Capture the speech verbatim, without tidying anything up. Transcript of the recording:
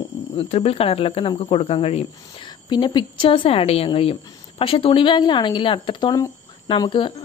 Triple കളറിലൊക്കെ നമുക്ക് കൊടുക്കാൻ കഴിയും. പിന്നെ പിക്ചേഴ്സ് ആഡ് ചെയ്യാൻ കഴിയും. പക്ഷേ തുണി ബാഗിലാണെങ്കിൽ അത്രത്തോളം നമുക്ക്.